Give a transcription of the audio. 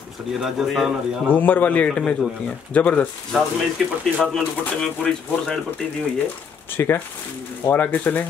Sir ये राजस्थान, हरियाणा, घूमर वाली आइटमें जो होती हैं, जबरदस्त। साथ में इसकी पट्टी, साथ में दुपट्टे में पूरी फोर साइड पट्टी दी हुई है। ठीक है, और आगे चलें।